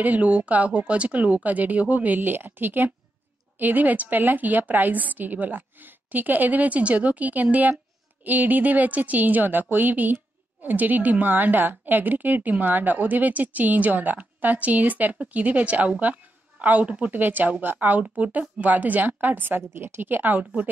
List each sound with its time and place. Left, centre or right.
0.0 s a woman's voice: centre